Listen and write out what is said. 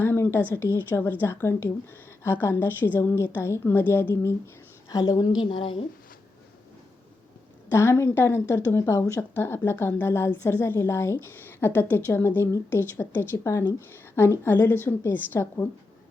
10 मिनटासाठी ह्याच्यावर झाकण ठेवून हा कांदा शिजवून घेत आहे. मध्ये आधी मी हलवून घेणार आहे. 10 मिनटानंतर तुम्ही पाहू शकता आपला कांदा लालसर झालेला आहे. आता त्याच्यामध्ये मी तेजपत्त्याची पाने आणि आलं लसूण पेस्ट टाकून.